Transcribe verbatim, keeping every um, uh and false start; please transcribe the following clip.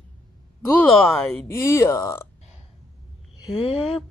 Good idea. Here.